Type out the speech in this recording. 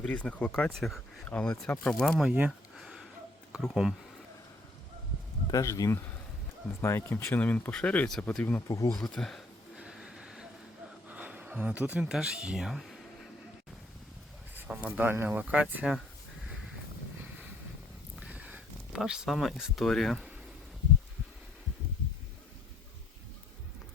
В різних локаціях, але ця проблема є кругом. Теж він. Не знаю, яким чином він поширюється, потрібно погуглити. Але тут він теж є. Сама дальня локація. Та ж сама історія.